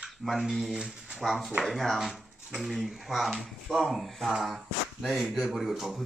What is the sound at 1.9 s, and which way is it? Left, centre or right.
Speech, centre.